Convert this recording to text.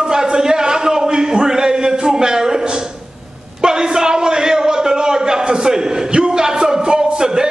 Said, yeah, I know we related through marriage. But he said, I want to hear what the Lord got to say. You got some folks today.